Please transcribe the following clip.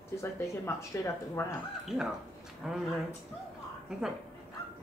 Just like they came out straight out the ground. Yeah. Okay.